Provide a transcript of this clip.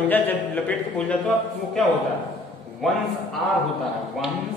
जब लपेट के भूल जाते हो आप, वो क्या होता है, वंस are होता है, वंस।